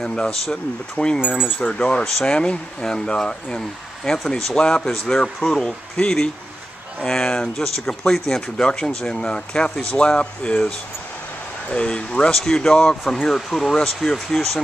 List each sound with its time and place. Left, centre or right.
0.0 s speech: centre
1.2 s speech: left
1.8 s speech: centre
11.7 s speech: centre